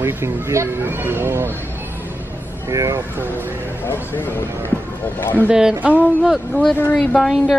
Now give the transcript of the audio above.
We can get it if you want. Yeah, I've seen one. And then, oh look, glittery binder.